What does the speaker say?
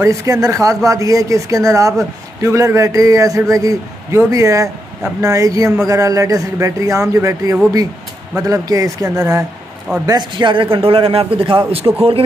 और इसके अंदर ख़ास बात यह है कि इसके अंदर आप tubular battery, acid battery जो भी है अपना AGM वगैरह, lead acid battery, आम जो बैटरी है वो भी मतलब कि इसके अंदर है। और best charger controller है। मैं आपको दिखा, इसको खोल के।